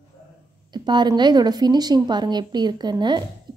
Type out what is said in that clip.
பாருங்கள், இதோட ஃபினிஷிங் பாருங்கள் எப்படி இருக்குன்னு.